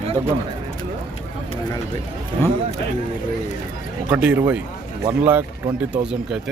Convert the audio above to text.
ఎంత కొన్నా? 120, 1,20,000కి అయితే.